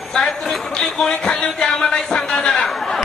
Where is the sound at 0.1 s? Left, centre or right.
Centre.